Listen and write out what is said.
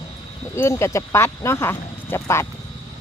มื้ออื่นก็จะปัดเนาะค่ะ จะปัด